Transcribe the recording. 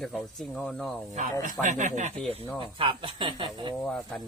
เขาซิ่งเฮาเนาะ ครับ เขาปั่นอยู่กรุงเทพเนาะ ครับ ครับ เพราะว่ากัน